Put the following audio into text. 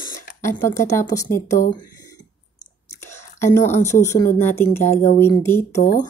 At pagkatapos nito, ano ang susunod nating gagawin dito?